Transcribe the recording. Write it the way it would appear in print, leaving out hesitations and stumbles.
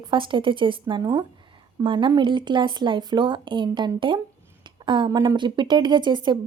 Breakfast అయితే చేస్తున్నాను. మన మిడిల్ క్లాస్ లైఫ్లో ఏంటంటే మనం రిపీటెడ్గా చేసే.